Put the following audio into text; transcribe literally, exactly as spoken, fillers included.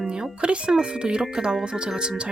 크리스마스도 이렇게 나와서 제가 지금 잘